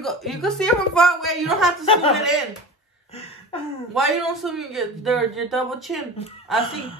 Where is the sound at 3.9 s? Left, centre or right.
Centre.